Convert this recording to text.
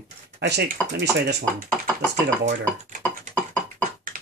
Actually, let me show you this one. Let's do the border.